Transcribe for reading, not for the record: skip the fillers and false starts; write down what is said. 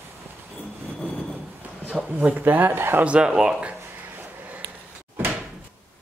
Something like that. How's that look?